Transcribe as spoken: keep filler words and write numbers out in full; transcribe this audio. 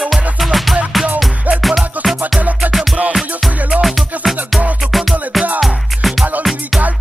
Eres solo fake, yo. El polaco se parte los cachambrosos. Yo soy el oso que se da el gozo cuando le da a lo lirical.